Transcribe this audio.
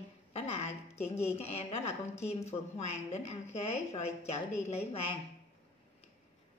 Đó là chuyện gì các em? Đó là con chim phượng hoàng đến ăn khế rồi chở đi lấy vàng.